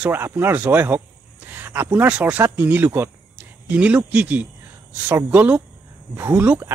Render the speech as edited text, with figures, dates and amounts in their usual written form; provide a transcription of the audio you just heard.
আপোনাৰ জয় হওক। আপোনাৰ চৰ্চা তিনি লোকত। তিনি লোক কি কি? স্বৰ্গলোক, ভূলোক।